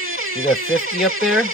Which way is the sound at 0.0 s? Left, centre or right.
Right.